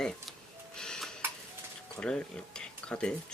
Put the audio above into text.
조커를 이렇게 카드.